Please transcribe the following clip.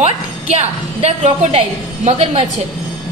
What क्या, the crocodile मगरमच्छ।